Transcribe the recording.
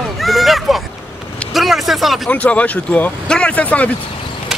Ne m'énerve pas. Donne-moi les 500 là vite. On travaille chez toi. Donne-moi les 500 là vite.